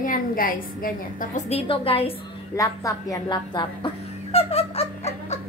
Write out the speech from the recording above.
Ganyan guys, ganyan. Tapos dito guys, laptop yan, laptop.